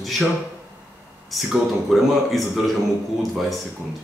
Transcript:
Диша, си гълтам корема и задържам около 20 секунди.